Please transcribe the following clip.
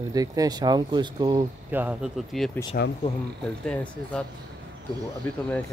देखते हैं शाम को इसको क्या हालत होती है, फिर शाम को हम मिलते हैं इसके साथ। तो अभी तो मैं।